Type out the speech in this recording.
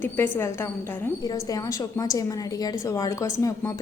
తిప్పేసి వెళ్తూ ఉంటారు. ఈరోజు దేవాంశ్ ఉప్మా చేయమని అడిగాడు. సో వాడి కోసమే ఉప్మా.